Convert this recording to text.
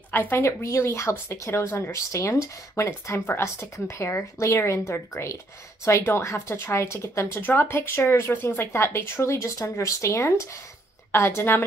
I find it really helps the kiddos understand when it's time for us to compare later in third grade. So I don't have to try to get them to draw pictures or things like that. They truly just understand.